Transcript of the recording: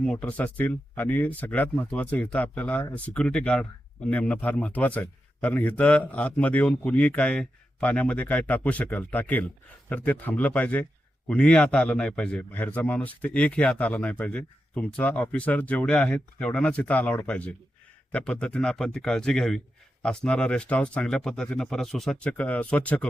Motors असतील आणि सगळ्यात महत्त्वाचं इथं आपल्याला सिक्युरिटी गार्ड नेमणं फार महत्त्वाचं आहे, कारण इथं आतमध्ये येऊन कुणीही काय पाण्यामध्ये काय टाकू शकेल, टाकेल तर ते थांबलं पाहिजे. कुणीही आत आलं नाही पाहिजे. बाहेरचा माणूस इथे एकही आत आला नाही पाहिजे. तुमचा ऑफिसर जेवढे आहेत तेवढ्यांनाच इथं अलाउड पाहिजे. त्या पद्धतीनं आपण ती काळजी घ्यावी. असणारा रेस्ट हाऊस चांगल्या पद्धतीनं परत सुसज्ज स्वच्छ करू.